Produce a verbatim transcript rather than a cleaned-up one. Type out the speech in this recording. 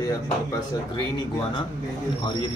ये हमारे पास है ग्रीन इगुआना और ये।